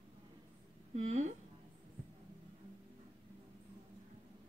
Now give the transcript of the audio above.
Hmm?